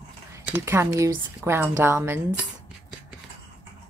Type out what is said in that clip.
You can use ground almonds.